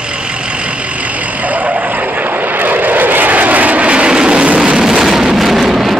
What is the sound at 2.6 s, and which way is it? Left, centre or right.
Vehicle, right.